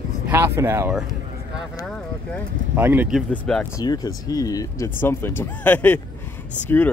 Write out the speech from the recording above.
Half an hour. Half an hour, okay. I'm gonna give this back to you because he did something to my scooter.